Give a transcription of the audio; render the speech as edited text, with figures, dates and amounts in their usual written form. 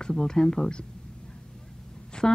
Flexible tempos.